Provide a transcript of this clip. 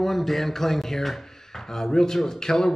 Everyone, Dan Klinge here, Realtor with Keller.